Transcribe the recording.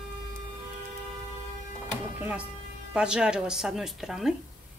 Вот у нас поджарилось с одной стороны.